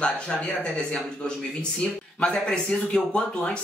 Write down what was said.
De janeiro até dezembro de 2025, mas é preciso que o quanto antes.